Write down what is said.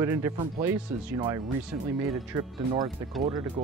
But in different places, you know, I recently made a trip to North Dakota to go